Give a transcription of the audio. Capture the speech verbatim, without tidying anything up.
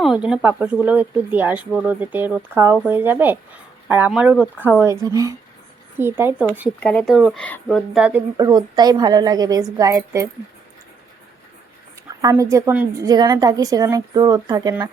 ওই জন্য পাপোশগুলোও একটু দিয়ে আসবো রোদেতে, রোদ খাওয়াও হয়ে যাবে আর আমারও রোদ খাওয়া হয়ে যাবে। কি তাই তো, শীতকালে তো রোদটাতে রোদটাই ভালো লাগে বেশ গায়েতে। আমি যখন যেখানে থাকি সেখানে একটু রোদ থাকে না।